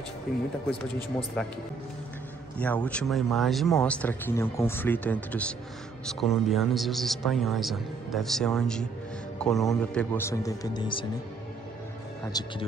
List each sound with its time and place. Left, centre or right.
0.3 s speech: left
2.6 s speech: centre
12.3 s speech: centre